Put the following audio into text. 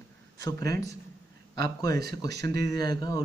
So friends, आपको ऐसे question दे दिया जाएगा और।